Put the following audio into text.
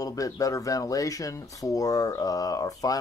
Little bit better ventilation for our final.